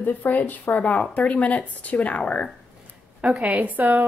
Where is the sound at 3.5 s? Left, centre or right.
Right.